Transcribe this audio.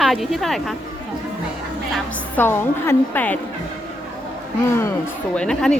อยู่ที่เท่าไหร่คะ2,800สวยนะคะนี่